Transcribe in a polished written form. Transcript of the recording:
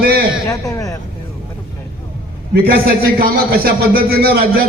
विकासाची कामं कशा पद्धतीनं राज्यात.